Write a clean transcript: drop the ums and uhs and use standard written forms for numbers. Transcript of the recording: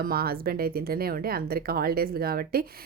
మా హస్బెండ్ అయితే ఇంట్లోనే ఉండి, అందరికీ హాలిడేస్ కాబట్టి.